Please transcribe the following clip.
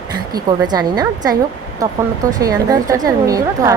কি করবে জানি না। যাই হোক, তখন তো সেই আন্দাজে চলছে। আর মেয়ের তো।